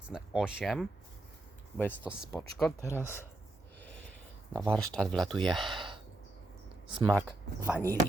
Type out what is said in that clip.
8, bo jest to spoczko. Teraz na warsztat wlatuje smak wanilii.